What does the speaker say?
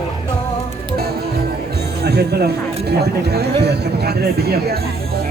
เชิญพวกเราอยากเป็นนะครับเผื่อกรรมการจะได้ไปเยี่ยม